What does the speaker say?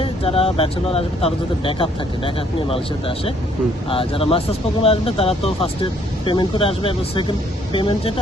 যারা ব্যাচেলর আসবে তাদের যাতে ব্যাকআপ থাকে, ব্যাকআপ নিয়ে মালয়েশিয়াতে আসে। আর যারা মাস্টার্স প্রোগ্রামে আসবে তারা তো ফার্স্টে পেমেন্ট করে আসবে এবং সেকেন্ড পেমেন্ট যেটা।